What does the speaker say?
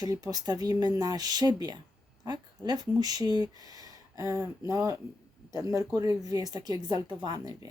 Czyli postawimy na siebie, tak? Lew musi, no, ten Merkury w Lwie jest taki egzaltowany,